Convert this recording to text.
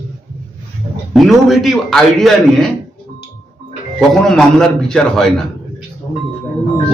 Innovative idea নিয়ে কখনো মামলার বিচার হয় না।